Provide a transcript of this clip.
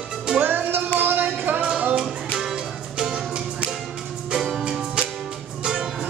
When the morning comes.